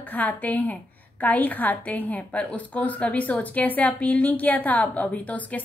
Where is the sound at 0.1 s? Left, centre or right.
Centre.